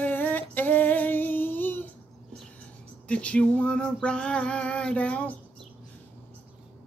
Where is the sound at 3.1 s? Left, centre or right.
Centre.